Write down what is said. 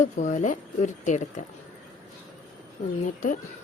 ഇതുപോലെ ഉരുട്ടിയെടുക്കുക. എന്നിട്ട്